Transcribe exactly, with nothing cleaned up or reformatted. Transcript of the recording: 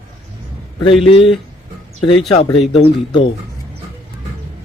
ဘရိတ်လေးဘရိတ်ခြောက်ဘရိတ်သုံးဒီသုံး။